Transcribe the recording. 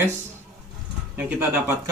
Yang kita dapatkan.